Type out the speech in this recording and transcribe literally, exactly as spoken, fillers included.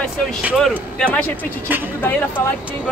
Vai ser o estouro. É mais repetitivo que o Daíra falar que quem